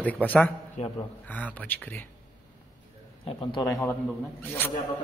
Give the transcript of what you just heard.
Tem que passar? Aqui a broca. Ah, pode crer. É, pra não torar enrolar de novo, né? Aí vai fazer a broca.